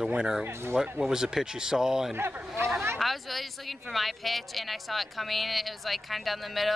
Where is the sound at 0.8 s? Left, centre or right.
Centre.